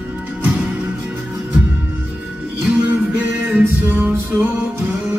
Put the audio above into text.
You have been so, so good.